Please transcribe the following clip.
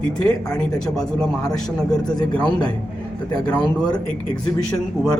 तिथे आणि त्याच्या बाजूला महाराष्ट्र नगरचं जे ग्राउंड आहे, तर त्या ग्राउंडवर एक एक्झिबिशन उभारलं.